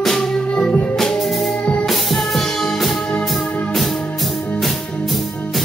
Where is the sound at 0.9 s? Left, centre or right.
Centre.